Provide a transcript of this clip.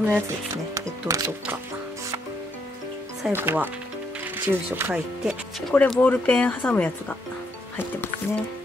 のやつですね。とか。最後は住所書いて、これボールペン挟むやつが入ってますね。